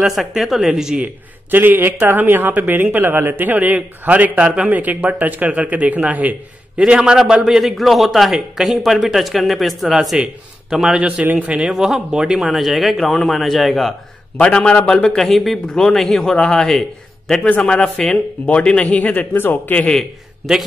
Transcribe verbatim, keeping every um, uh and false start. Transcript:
ले सकते हैं तो ले लीजिए। चलिए एक तार हम यहाँ पे बेरिंग पे लगा लेते हैं और एक हर एक तार पे हम एक एक बार टच कर करके देखना है। यदि हमारा बल्ब यदि ग्लो होता है कहीं पर भी टच करने पे इस तरह से, तो हमारा जो सीलिंग फैन है वह बॉडी माना जाएगा, ग्राउंड माना जाएगा। बट हमारा बल्ब कहीं भी ग्लो नहीं हो रहा है, that means हमारा फैन बॉडी नहीं है, that means okay है। देखिए।